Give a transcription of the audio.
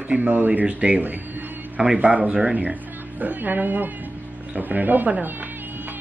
50 milliliters daily. How many bottles are in here? I don't know. Let's open it up. Open up.